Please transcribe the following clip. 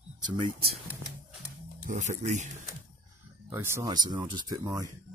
to meet perfectly both sides. So then I'll just put my